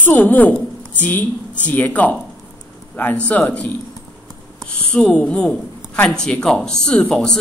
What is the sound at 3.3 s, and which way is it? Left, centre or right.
Speech, centre.